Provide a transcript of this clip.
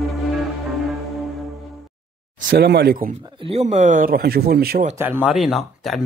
السلام عليكم. اليوم نروح نشوفوا المشروع تاع المارينا تاع.